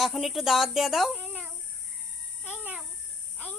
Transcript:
এখন একটু দাওয়াত দিয়ে দাও।